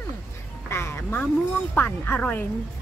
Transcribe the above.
แต่มะม่วงปั่นอร่อย